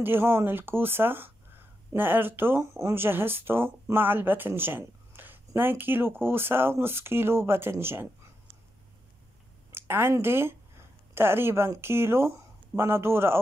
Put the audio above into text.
عندي هون الكوسة نقرته ومجهزته مع الباذنجان، 2 كيلو كوسة ونص كيلو باذنجان. عندي تقريبا كيلو بندورة.